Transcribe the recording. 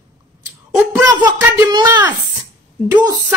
U provoka dimas. Dus.